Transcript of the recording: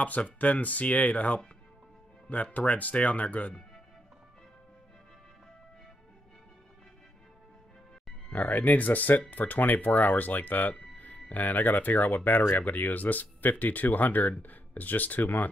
Of thin CA to help that thread stay on there good. Alright, it needs to sit for 24 hours like that. And I gotta figure out what battery I'm gonna use. This 5200 is just too much.